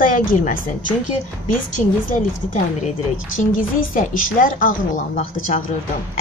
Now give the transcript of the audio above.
Girməsin, çünki biz Çingizlə lifti təmir edirik. Çingizi isə işlər ağır olan vaxtı çağırırdım.